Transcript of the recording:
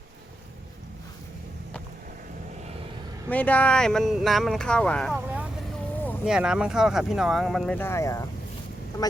ไม่ได้มันน้ำมันเข้าอ่ะ บอกแล้วมันเป็นรู เนี่ยน้ำมันเข้าค่ะพี่น้องมันไม่ได้อ่ะทำไม